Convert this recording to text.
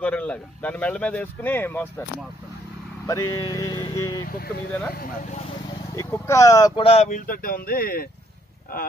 గొర్రెల్లాగా దాన్ని మెళ్ళ మీద వేసుకుని మోస్తారు. మరి ఈ కుక్క మీదేనా? ఈ కుక్క కూడా వీళ్ళతోటే ఉంది.